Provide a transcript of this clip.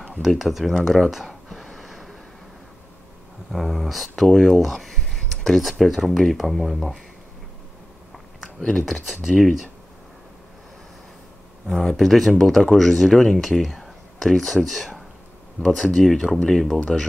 Вот этот виноград стоил 35 рублей, по-моему. Или 39. Перед этим был такой же зелененький, 30, 29 рублей был даже.